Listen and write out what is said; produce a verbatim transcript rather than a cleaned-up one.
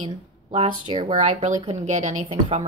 Last year where I really couldn't get anything from.